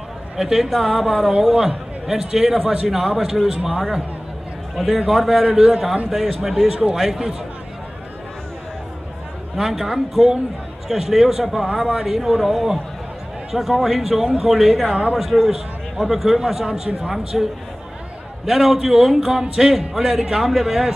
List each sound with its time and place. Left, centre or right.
0.4 s speech: centre
3.4 s speech: centre
4.8 s speech: centre
5.1 s speech: centre
5.5 s speech: centre
9.6 s speech: centre